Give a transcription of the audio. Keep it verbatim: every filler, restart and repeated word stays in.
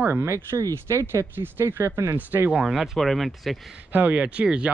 Make sure you stay tipsy, stay tripping, and stay warm. That's what I meant to say. Hell yeah. Cheers, y'all.